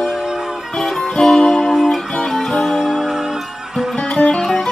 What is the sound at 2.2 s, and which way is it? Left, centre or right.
Guitar, centre.